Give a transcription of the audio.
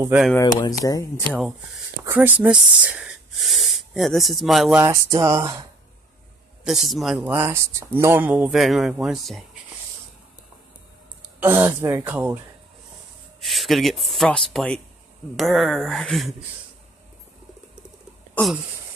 Very Merry Wednesday until Christmas. Yeah, this is my last normal Very Merry Wednesday. Ugh, it's very cold. Gonna get frostbite. Brr. Ugh.